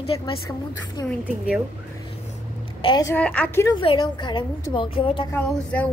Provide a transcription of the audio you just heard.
Começa a ficar muito frio, entendeu? Aqui no verão, cara, é muito bom, porque vai estar calorzão.